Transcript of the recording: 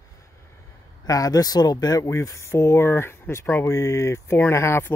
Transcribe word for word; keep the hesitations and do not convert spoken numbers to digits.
Uh, this little bit, we've four, there's probably four and a half.